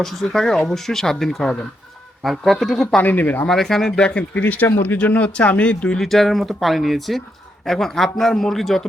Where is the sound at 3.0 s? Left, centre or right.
Left.